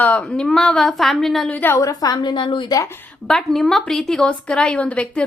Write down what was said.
ನಿಮ್ಮ ಫ್ಯಾಮಿಲಿನಲ್ಲೂ ಇದೆ, ಅವರ ಫ್ಯಾಮಿಲಿನಲ್ಲೂ ಇದೆ. ಬಟ್ ನಿಮ್ಮ ಪ್ರೀತಿಗೋಸ್ಕರ ಈ ಒಂದು ವ್ಯಕ್ತಿ.